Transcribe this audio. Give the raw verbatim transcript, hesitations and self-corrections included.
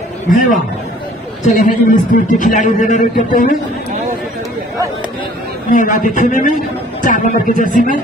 महेवा चले हैं English speed के खिलाड़ी रेडर करते हुए महेवा के खेमे में चार नंबर के जर्सी में।